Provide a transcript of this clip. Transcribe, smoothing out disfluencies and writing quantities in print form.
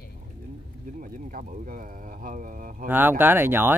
Dính mà dính cá bự hơn. Không, cá này nhỏ.